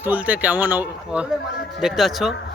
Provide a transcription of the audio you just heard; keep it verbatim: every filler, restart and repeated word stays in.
তুলতে কেমন অ- অ- দেখতে পাচ্ছ।